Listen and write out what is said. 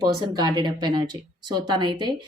Person guarded up energy. So తనైతే